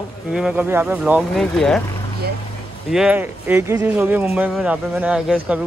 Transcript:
क्योंकि मैं कभी यहाँ पे व्लॉग नहीं किया है। ये एक ही चीज़ होगी मुंबई में जहाँ पे मैंने I guess कभी।